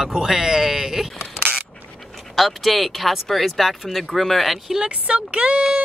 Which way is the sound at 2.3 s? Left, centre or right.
Centre.